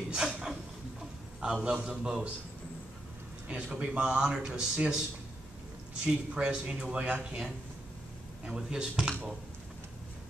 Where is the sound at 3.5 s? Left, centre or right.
Right.